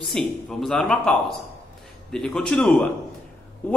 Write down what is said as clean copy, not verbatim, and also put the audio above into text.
Sim, vamos dar uma pausa. Ele continua.